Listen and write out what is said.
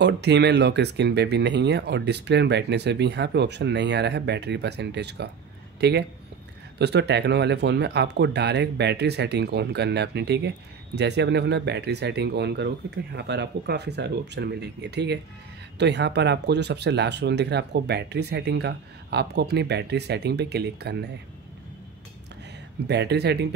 और theme and lock screen पे भी नहीं है, और display and brightness पे भी यहाँ पे ऑप्शन नहीं आ रहा है बैटरी परसेंटेज का, ठीक है। दोस्तों टेक्नो वाले फ़ोन में आपको direct battery setting on करना है अपनी, ठीक है। जैसे अपने फ़ोन में battery setting on करोगे तो यहाँ पर आपको काफ़ी सारे ऑप्शन मिलेंगे, ठीक है। तो यहाँ पर आपको जो सबसे लास्ट ऑप्शन दिख रहा है आपको बैटरी सेटिंग का, आपको अपनी बैटरी सेटिंग पे क्लिक करना है। Battery setting.